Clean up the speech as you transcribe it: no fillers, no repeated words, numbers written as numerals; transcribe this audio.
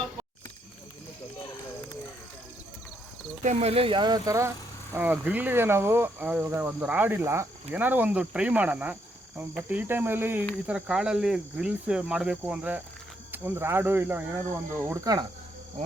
ಟೈಮಲ್ಲಿ ಯಾವ್ಯಾವ ಥರ ಗ್ರಿಲ್ಲಿಗೆ ನಾವು ಇವಾಗ ಒಂದು ರಾಡ್ ಇಲ್ಲ, ಏನಾದ್ರು ಒಂದು ಟ್ರೈ ಮಾಡೋಣ. ಬಟ್ ಈ ಟೈಮಲ್ಲಿ ಈ ಥರ ಕಾಡಲ್ಲಿ ಗ್ರಿಲ್ಸ್ ಮಾಡಬೇಕು ಅಂದರೆ ಒಂದು ರಾಡು ಇಲ್ಲ ಏನಾದ್ರು ಒಂದು ಹುಡ್ಕೋಣ.